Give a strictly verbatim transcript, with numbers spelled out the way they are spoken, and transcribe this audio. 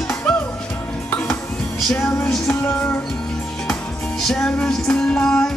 Cherish the love, cherish the life.